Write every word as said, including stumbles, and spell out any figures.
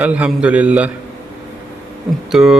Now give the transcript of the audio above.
Alhamdulillah. Untuk.